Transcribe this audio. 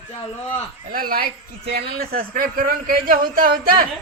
ચાલો. એટલે like, channel ને સબસ્ક્રાઇબ કરવાનું કહેજો હોતા હોતા.